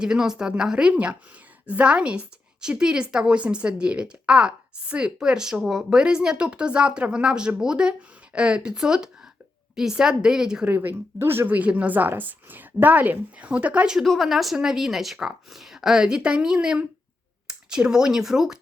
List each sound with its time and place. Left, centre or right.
0.0 s a woman's voice: centre
10.7 s speech: right
13.9 s speech: centre